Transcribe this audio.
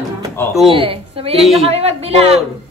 Oh. 2, Okay, sabihin niyo kami magbilang. 4.